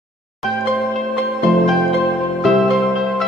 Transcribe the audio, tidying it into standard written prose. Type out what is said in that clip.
(no speech)